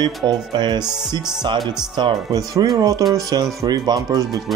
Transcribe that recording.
Of a six-sided star, with three rotors and three bumpers between.